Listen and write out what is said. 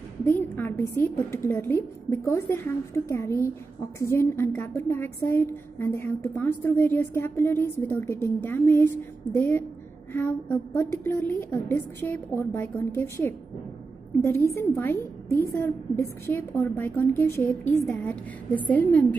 Then RBC particularly, because they have to carry oxygen and carbon dioxide and they have to pass through various capillaries without getting damaged, they have a particularly a disc shape or biconcave shape. The reason why these are disc shape or biconcave shape is that the cell membrane